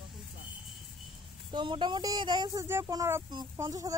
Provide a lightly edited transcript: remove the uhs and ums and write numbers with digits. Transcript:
তো মোটামুটি দেখা গেছে যে 50,000।